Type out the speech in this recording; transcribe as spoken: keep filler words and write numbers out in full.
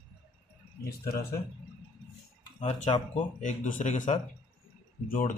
इस तरह से हर चाप को एक दूसरे के साथ जोड़।